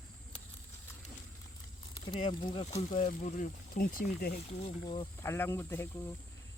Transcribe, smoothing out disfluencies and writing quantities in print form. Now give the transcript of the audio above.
그래야 무가 굵어야 무를 동치미도 하고 뭐 달랑무도 하고.